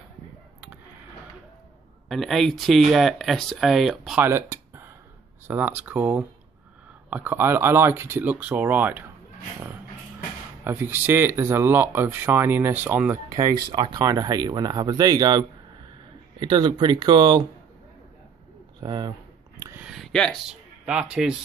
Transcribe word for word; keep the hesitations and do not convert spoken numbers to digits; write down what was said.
An A T S A Pilot. So that's cool. I, I, I like it, it looks alright. So, if you can see it, there's a lot of shininess on the case. I kinda hate it when that happens. There you go. It does look pretty cool. So, yes, that is.